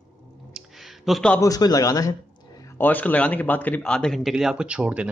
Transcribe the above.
दोस्तों आपको इसको लगाना है और इसको लगाने के बाद करीब आधे घंटे के लिए आपको छोड़ देना है।